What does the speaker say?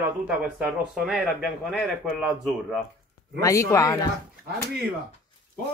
Tutta questa rosso-nera, bianco-nera e quella azzurra. Ma di quale? Arriva.